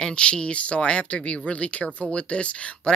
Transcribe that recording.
and cheese, so I have to be really careful with this. But